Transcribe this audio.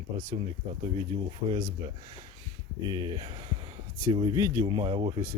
Працівник п'ятого відділу ФСБ. І цілий відділ має в офісі.